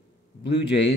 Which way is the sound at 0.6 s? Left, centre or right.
Left.